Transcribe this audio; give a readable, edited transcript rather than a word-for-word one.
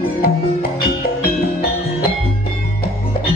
(no speech)